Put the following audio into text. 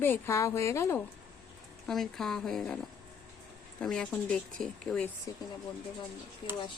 খাওয়া হয়ে গেল, আমি খাওয়া হয়ে গেল। আমি এখন দেখছি কেউ এসছে কিনা, বন্ধু বান্ধব কেউ আসে।